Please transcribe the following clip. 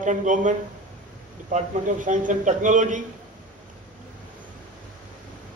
Government, Department of Science and Technology.